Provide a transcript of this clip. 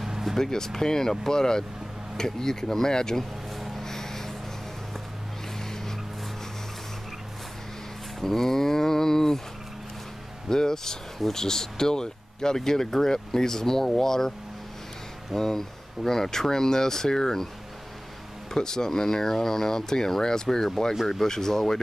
The biggest pain in the butt you can imagine. And this, which is still got to get a grip, needs some more water. We're gonna trim this here and put something in there. I don't know. I'm thinking raspberry or blackberry bushes all the way down.